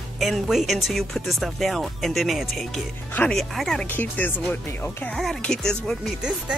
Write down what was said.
And wait until you put the stuff down and then they take it. Honey, I gotta keep this with me, okay? I gotta keep this with me.